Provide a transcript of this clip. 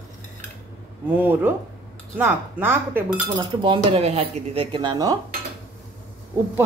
3, 4, 4 table ಸ್ಪೂನಷ್ಟು ಬಾಂಬೆ ರವೆ ಹಾಕಿದ್ದು ಇದಕ್ಕೆ ನಾನು. ಉಪ್ಪು.